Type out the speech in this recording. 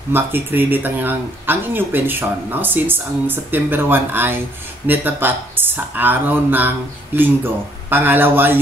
Makikredit ang inyong pensyon, no? Since ang September 1 ay nitapat sa araw ng linggo. Pangalawa,